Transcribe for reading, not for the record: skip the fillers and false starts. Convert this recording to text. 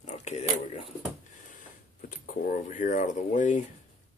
Okay, there we go. Put the core over here out of the way.